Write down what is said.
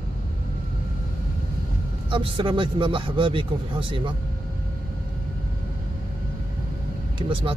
Amec tesram aytma, مرحبا بكم في الحسيمة. كما سمعت.